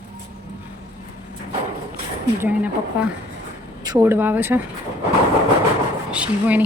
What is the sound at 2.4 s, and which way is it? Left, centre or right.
Speech, centre.